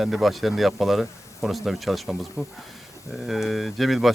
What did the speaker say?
Kendi bahçelerinde yapmaları konusunda bir çalışmamız bu. Cemil.